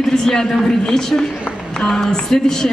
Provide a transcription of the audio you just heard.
Друзья, добрый вечер. Следующая